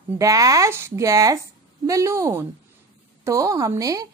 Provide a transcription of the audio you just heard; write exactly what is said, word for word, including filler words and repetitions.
Dash gas balloon. तो हमने।